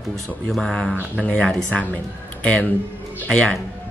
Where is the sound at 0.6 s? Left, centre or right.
Centre.